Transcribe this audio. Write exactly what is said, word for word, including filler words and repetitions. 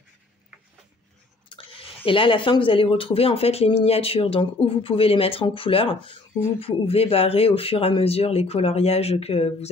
Et là, à la fin, vous allez retrouver en fait les miniatures, donc où vous pouvez les mettre en couleur, où vous pouvez barrer au fur et à mesure les coloriages que vous